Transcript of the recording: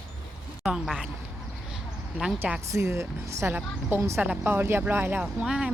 น้องบาน หลังจากซื้อซาลาปงซาลาเปาเรียบร้อยแล้วว้าย